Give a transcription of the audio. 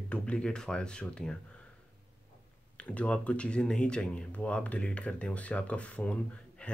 Duplicate files जो होती हैं, जो आपको चीज़ें नहीं चाहिए वो आप डिलीट कर दें, उससे आपका फ़ोन।